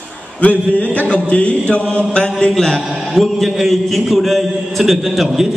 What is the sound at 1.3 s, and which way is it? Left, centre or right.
Chant, left.